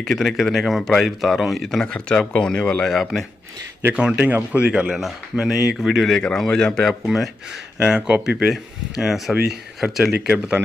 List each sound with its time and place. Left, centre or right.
0.0 s speech: centre
2.9 s speech: centre
3.9 s speech: centre
5.9 s speech: centre
6.3 s speech: centre
7.8 s speech: centre
10.2 s speech: centre